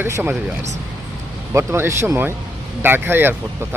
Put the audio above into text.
সমাজের বর্তমান এই সময় ঢাকা এয়ারপোর্ট তথা।